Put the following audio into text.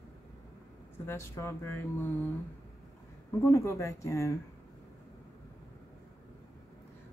So that's Strawberry Moon. I'm going to go back in.